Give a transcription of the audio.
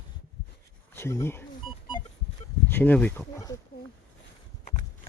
Чи ні? Чи не викопав?